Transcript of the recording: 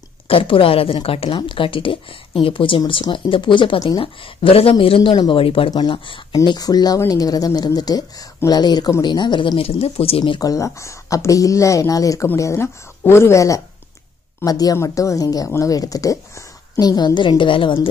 கற்பூர ஆராதனை காட்டலாம். காட்டிட்டு நீங்கள் பூஜை முடிச்சுக்கோங்க. இந்த பூஜை பார்த்தீங்கன்னா விரதம் இருந்தும் நம்ம வழிபாடு பண்ணலாம். அன்னைக்கு ஃபுல்லாகவும் நீங்கள் விரதம் இருந்துட்டு உங்களால் இருக்க முடியும்னா விரதம் இருந்து பூஜையை மேற்கொள்ளலாம். அப்படி இல்லை என்னால் இருக்க முடியாதுன்னா ஒரு வேளை மதியம் மட்டும் நீங்கள் உணவு எடுத்துட்டு நீங்கள் வந்து 2 வேளை வந்து.